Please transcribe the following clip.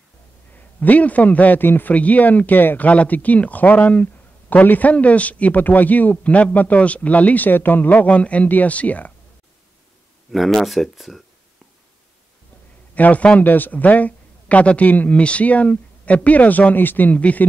Διήλθον δε τὴν Φρυγίαν καὶ Γαλατικὴν χώραν, κολυθέντες ὑπὸ τοῦ Ἁγίου Πνεύματος λαλῆσαι τὸν λόγον ἐν τῇ Ἀσίᾳ. 7節。 Ἐλθόντες δὲ κατὰ τὴν Μυσίαν ἐπείραζον εἰς τὴν Βιθυνίαν.